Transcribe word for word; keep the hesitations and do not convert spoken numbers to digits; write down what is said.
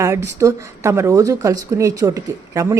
ఆడిస్తూ తమ రోజు కలుసుకునే చోటుకి. రమణి.